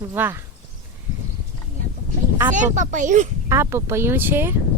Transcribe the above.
વાહ, આ પપૈયું છે.